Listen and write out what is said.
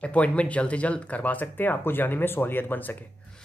Appointment जल्द से जल्द करवा सकते हैं, आपको जाने में सहूलियत बन सके।